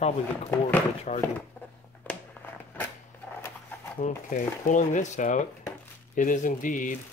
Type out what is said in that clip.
Probably the cord for the charging. Okay, pulling this out, it is indeed